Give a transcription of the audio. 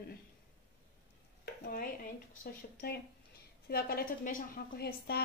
Waay ayaan inta kusoo shubtay. Sidoo kaleetood meeshan waxaan ku haystaa.